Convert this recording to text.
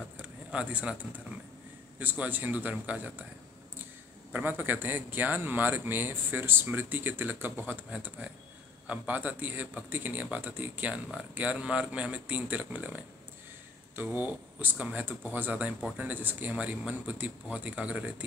बात कर रहे हैं आदि सनातन धर्म में, जिसको आज हिंदू धर्म कहा जाता है। परमात्मा कहते हैं ज्ञान मार्ग में फिर स्मृति के तिलक का बहुत महत्व है। अब बात आती है भक्ति की नहीं, अब बात आती है ज्ञान मार्ग। ज्ञान मार्ग में हमें 3 तिलक मिले हुए हैं, तो वो उसका महत्व बहुत ज़्यादा इंपॉर्टेंट है, जिसकी हमारी मन बुद्धि बहुत एकाग्र रहती है।